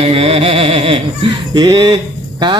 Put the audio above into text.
Ih, Kang.